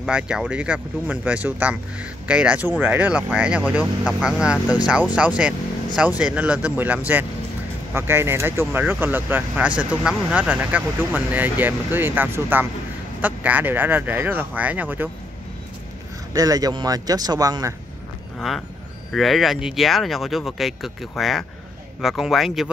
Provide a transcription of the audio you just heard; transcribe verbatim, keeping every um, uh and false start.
Ba chậu để cho các cô chú mình về sưu tầm. Cây đã xuống rễ rất là khỏe nha cô chú, tầm khoảng từ sáu sáu xăng ti mét, sáu xăng ti mét nó lên tới mười lăm xăng ti mét. Và cây này nói chung là rất là lực rồi, đã xịt thuốc nấm hết rồi nè, các cô chú mình về mình cứ yên tâm sưu tầm. Tất cả đều đã ra rễ rất là khỏe nha cô chú. Đây là dòng chớp sao băng nè. Đó, rễ ra như giá luôn nha cô chú, và cây cực kỳ khỏe. Và con bán chỉ với